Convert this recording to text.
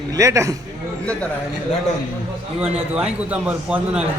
லேட்டா. இல்லை தர, லேட்டாக வந்து. இவன் நேற்று வாங்கி கொடுத்தான் பாரு பிறந்த நாளைக்கு.